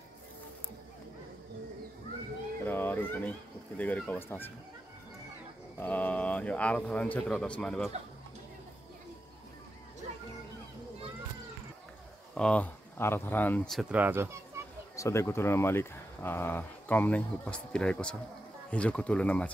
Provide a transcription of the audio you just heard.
र अरू पनि उफ्रिँदै गरेको अवस्था छ। यो आराधना क्षेत्र दर्शक महानुभाव, आराधना क्षेत्र आज सधैँको तुलनामा अलिक कम नै उपस्थिति रहेको छ हिजोको तुलनामा।